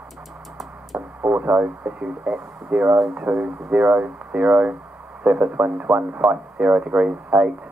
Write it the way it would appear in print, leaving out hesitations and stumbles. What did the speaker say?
Auto issued at 0200, surface wind 150 degrees 8.